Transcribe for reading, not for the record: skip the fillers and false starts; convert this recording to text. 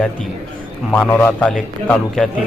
जिल्ह्यातील मानोरा तालुक्यातील.